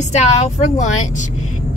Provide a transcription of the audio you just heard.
Style for lunch.